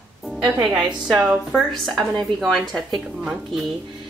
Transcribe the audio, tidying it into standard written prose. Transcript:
Okay guys, so first I'm gonna be going to PicMonkey.